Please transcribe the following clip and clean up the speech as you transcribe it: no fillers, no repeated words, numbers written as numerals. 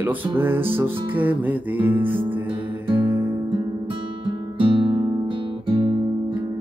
Los besos que me diste.